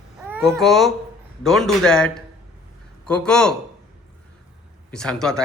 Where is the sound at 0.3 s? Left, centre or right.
Centre.